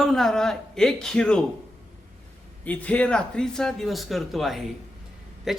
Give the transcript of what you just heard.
एक हिरो इथे रात्रीचा दिवस करतो आहे.